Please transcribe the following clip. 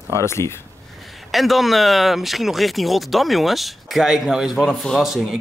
Oh, dat is lief. En dan misschien nog richting Rotterdam, jongens. Kijk nou eens, wat een verrassing. Ik